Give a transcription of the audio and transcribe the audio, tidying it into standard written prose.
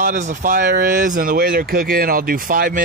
Hot as the fire is and the way they're cooking, I'll do 5 minutes.